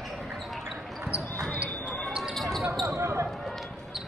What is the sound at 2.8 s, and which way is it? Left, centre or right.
Basketball bounce, right.